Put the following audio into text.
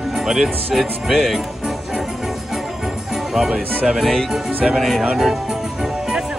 But it's big. Probably 700, 800. That's